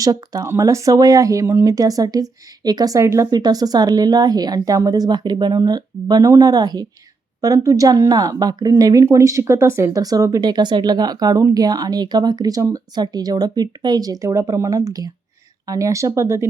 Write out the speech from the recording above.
शकता. मला सवय आहे म्हणून मी त्यासाठीच एका साईडला पीठ असं सारलेलं आहे आणि त्यामध्येच भाकरी बनवणार आहे. परंतु ज्यांना भाकरी नवीन कोणी शिकत असेल तर सर्व पीठ एका साईडला काढून घ्या आणि एका भाकरीच्या साठी जेवढं पीठ पाहिजे तेवढ्या प्रमाणात घ्या आणि अशा पद्धतीने.